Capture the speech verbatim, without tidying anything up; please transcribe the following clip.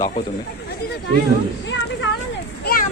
दाखवतो मी.